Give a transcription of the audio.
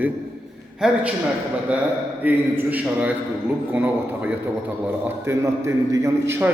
Hər iki mərtəbədə eyni cür şərait qurulub, qonaq otağı, yataq otaqları atdenli-atdenlidir. Yəni iki.